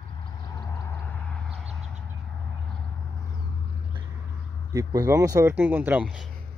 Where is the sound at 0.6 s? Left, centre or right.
Centre.